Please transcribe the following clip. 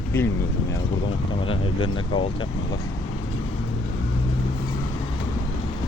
Bilmiyorum yani. Burada muhtemelen evlerinde kahvaltı yapmıyorlar.